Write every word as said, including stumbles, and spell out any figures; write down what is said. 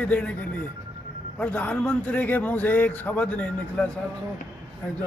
देने के लिए। प्रधानमंत्री के मुंह से एक शब्द नहीं निकला सात सौ।